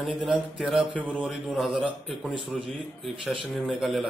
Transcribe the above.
आणि दिनांक 13 फेब्रुवारी 2019 रोजी एक शासन निर्णय काढलेला.